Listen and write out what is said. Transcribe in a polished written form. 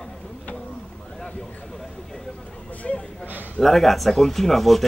La ragazza continua a voltellare.